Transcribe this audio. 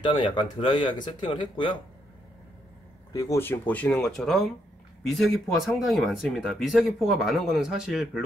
일단은 약간 드라이하게 세팅을 했고요. 그리고 지금 보시는 것처럼 미세기포가 상당히 많습니다. 미세기포가 많은 거는 사실 별로